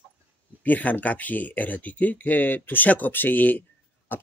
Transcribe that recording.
Υπήρχαν κάποιοι αιρετικοί και τους έκοψε η